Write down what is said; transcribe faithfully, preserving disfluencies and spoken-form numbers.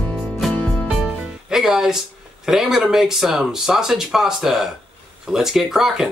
Hey guys, today I'm going to make some sausage pasta. So let's get crockin'.